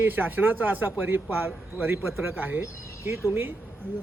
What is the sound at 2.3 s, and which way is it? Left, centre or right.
Speech, right.